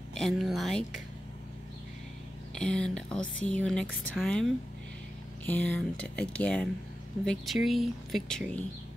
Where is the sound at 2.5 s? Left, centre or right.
Centre.